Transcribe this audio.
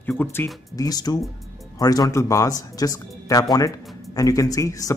You could see these two horizontal bars. Just tap on it and you can see